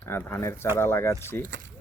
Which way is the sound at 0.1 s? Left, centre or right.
Left.